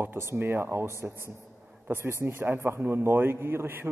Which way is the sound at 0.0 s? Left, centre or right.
Right.